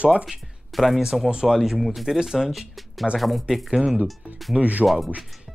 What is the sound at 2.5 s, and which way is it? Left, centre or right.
Speech, centre.